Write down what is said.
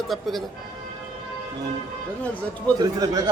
తప్పే కదా. జనాలు చచ్చిపోతారు. చిన్న చిన్న.